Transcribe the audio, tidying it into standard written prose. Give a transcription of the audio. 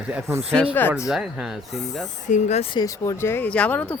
এখন শেষ পর্যায়ে। হ্যাঁ, সিম গাছ। সিম গাছ শেষ পর্যায়ে। এই যে আবারও তো।